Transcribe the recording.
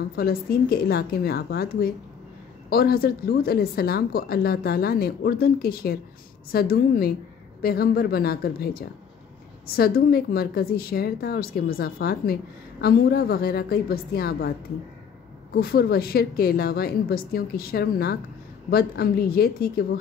फ़लस्तीन के इलाके में आबाद हुए और हज़रत लूत अलैहिस्सलाम को अल्लाह ताला ने उर्दन के शहर सदूम में पैगंबर बनाकर भेजा। सदूम एक मरकज़ी शहर था और उसके मज़ाफ़ात में अमूरा वग़ैरह कई बस्तियाँ आबाद थीं। कुफ़्र व शिर्क के अलावा इन बस्तियों की शर्मनाक बदअमली ये थी कि वो।